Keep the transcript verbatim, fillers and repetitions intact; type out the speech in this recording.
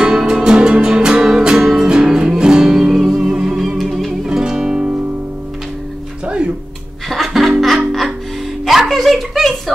Saiu. É o que a gente pensou.